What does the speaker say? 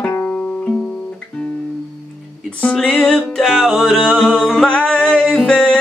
It slipped out of my